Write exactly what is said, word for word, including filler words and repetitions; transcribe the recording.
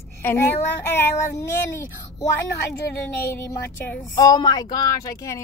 And, and I love and I love Nanny one hundred eighty muches. Oh my gosh, I can't.